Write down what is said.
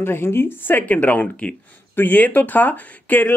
रहेंगी second round की। तो ये तो था केरला।